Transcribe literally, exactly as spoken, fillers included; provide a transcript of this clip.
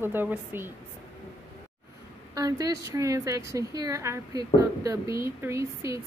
The receipts. On this transaction here, I picked up the B three six.